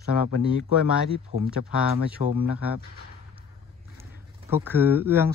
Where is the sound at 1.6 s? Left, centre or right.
Left.